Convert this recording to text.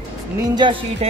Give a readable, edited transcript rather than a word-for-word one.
Ninja sheet है।